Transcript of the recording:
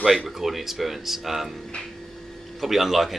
Great recording experience. Probably unlike